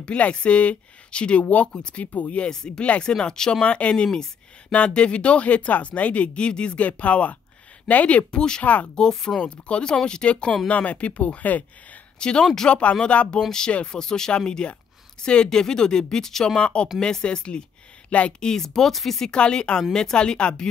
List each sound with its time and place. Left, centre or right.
0.0 s speech: left
2.5 s speech: centre
2.8 s speech: left
4.7 s speech: left
8.3 s speech: left
8.6 s speech: left
9.4 s speech: left
12.2 s speech: left
13.5 s speech: centre
16.5 s speech: left
18.4 s speech: centre
19.3 s speech: left